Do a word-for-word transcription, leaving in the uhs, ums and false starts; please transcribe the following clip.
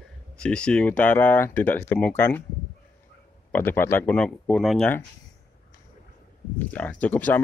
Sisi utara tidak ditemukan batu bata kuno kunonya. Nah, cukup sampai.